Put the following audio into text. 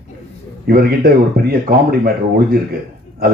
இவர்கிட்ட ஒரு பெரிய காமெடி மேட்டர் ஒளிஞ்சிருக்கு.